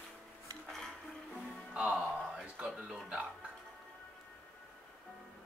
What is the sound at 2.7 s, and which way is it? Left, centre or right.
Music, centre.